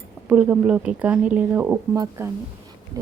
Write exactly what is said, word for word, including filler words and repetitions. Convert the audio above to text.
పుల్గంలోకి కానీ లేదా ఉప్మా కానీ.